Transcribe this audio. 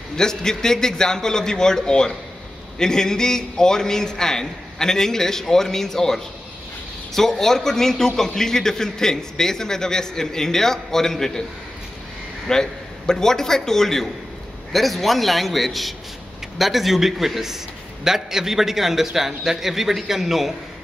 Just take the example of the word or. In Hindi, or means and in English, or means or. So or could mean two completely different things based on whether we are in India or in Britain, right? But what if I told you there is one language that is ubiquitous, that everybody can understand, that everybody can know,